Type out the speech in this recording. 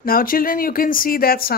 Now children, you can see that some